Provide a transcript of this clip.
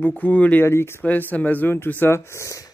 Beaucoup les AliExpress, Amazon, tout ça.